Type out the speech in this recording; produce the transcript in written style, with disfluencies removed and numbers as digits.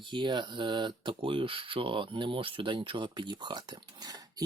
Є такою, що не можеш сюди нічого підіпхати. І